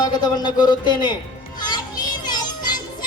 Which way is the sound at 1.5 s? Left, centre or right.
Centre.